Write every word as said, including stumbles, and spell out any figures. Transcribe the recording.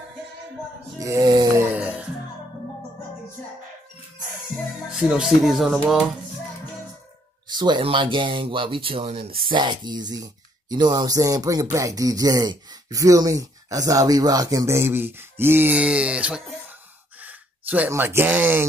Yeah. See those C Ds on the wall? Sweating my gang while we chilling in the sack, easy. You know what I'm saying? Bring it back, D J. You feel me? That's how we rocking, baby. Yeah. Sweat, sweating my gang.